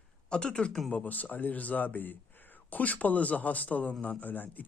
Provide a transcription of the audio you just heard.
Atatürk'ün babası Ali Rıza Bey'i kuşpalazı hastalığından ölen